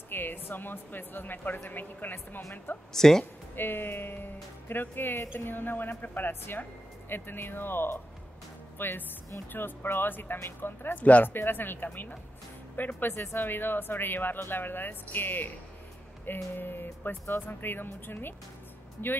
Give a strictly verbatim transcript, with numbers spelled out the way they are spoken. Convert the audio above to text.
Que somos pues los mejores de México en este momento. Sí. Eh, creo que he tenido una buena preparación, he tenido pues muchos pros y también contras, Claro. muchas piedras en el camino, pero pues he sabido sobrellevarlos. La verdad es que eh, pues todos han creído mucho en mí. Yo